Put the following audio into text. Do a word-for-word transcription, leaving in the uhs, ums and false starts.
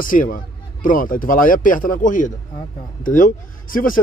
Cima. Pronto, aí tu vai lá e aperta na corrida. Ah, tá. Entendeu? Se você